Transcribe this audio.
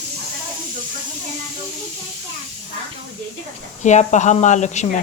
ह्या पहा महालक्ष्मी.